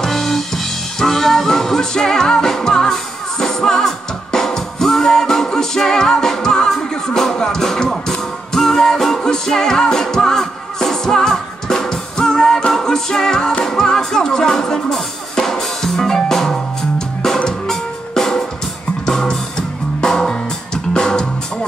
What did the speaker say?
Voulez-vous coucher avec moi ce soir? Voulez-vous coucher avec moi? Let me get some help out there. Come on. Voulez-vous coucher avec moi ce soir? Voulez-vous coucher avec moi? Go, Jonathan. Come on.